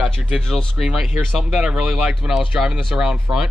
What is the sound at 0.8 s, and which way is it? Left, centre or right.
Speech, centre.